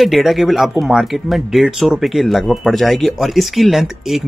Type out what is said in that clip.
data cable आपको market में 150 रुपए के लगभग पड़ जाएगी और इसकी लेंथ 1